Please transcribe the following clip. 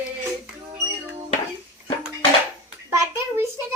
Birthday wish.